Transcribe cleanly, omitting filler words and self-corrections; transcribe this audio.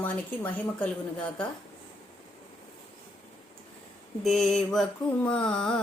నామానికి మహిమ కలుగునుగాక. దేవకుమార.